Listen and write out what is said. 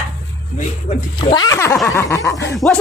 Wes.